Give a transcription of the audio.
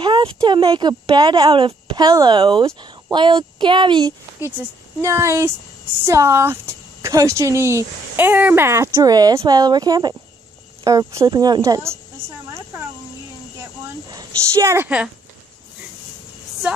Have to make a bed out of pillows while Gabby gets this nice, soft, cushiony air mattress while we're camping. Or sleeping out in tents. Well, that's not my problem you didn't get one. Shut up!